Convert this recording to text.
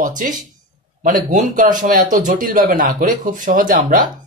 25। মানে গুণ করার সময় এত জটিলভাবে না করে খুব সহজে আমরা